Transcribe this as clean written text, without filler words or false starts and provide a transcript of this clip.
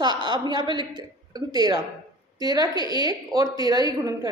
अब यहाँ पे लिखते 13, 13 के 1 और 13 ही गुणन।